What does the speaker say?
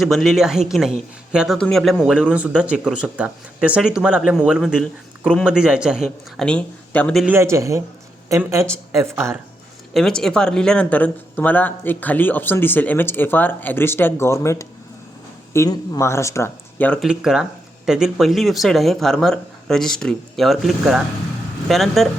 बनलेले आहे की नाही हे आता तुम्ही आपल्या मोबाईलवरून सुद्धा चेक करू शकता. त्यासाठी तुम्हाला आपल्या मोबाईलमधील क्रोममध्ये जायचे आहे आणि त्यामध्ये लिहायचे आहे MHFR. MHFR लिहिल्यानंतर तुम्हाला एक खाली ऑप्शन दिसेल, MHFR AgriStack government in Maharashtra, यावर क्लिक करा. त्यातील पहिली वेबसाईट आहे फार्मर रजिस्ट्री, यावर क्लिक करा. त्यानंतर.